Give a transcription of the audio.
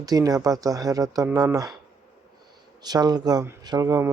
পুদিনা পাতা, এর অর্থ নানা। শালগম, শালগম।